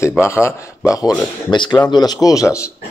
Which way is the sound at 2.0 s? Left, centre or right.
Left.